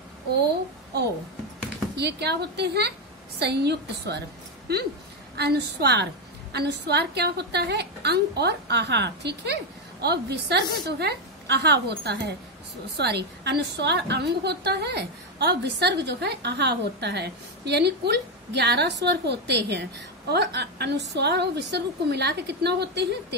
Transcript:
ओ, ओ, ये क्या होते हैं? संयुक्त स्वर। अनुस्वार, अनुस्वार क्या होता है? अंग और आहा, ठीक है। और विसर्ग जो है आहा होता है, सॉरी अनुस्वार अंग होता है और विसर्ग जो है आहा होता है। यानी कुल 11 स्वर होते हैं और अनुस्वार और विसर्ग को मिला के कितना होते हैं?